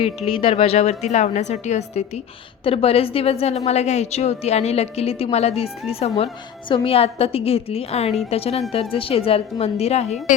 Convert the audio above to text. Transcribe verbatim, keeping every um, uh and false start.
भेटली, दरवाजावरती लावण्यासाठी असते ती. तर बरेच दिवस झालं मला घ्यायची होती आणि लकीली ती मला दिसली समोर, सो मी आत्ता ती घेतली. आणि त्याच्यानंतर जे शेजार मंदिर आहे.